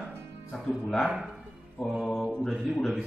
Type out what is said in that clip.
Satu bulan udah jadi udah bisa.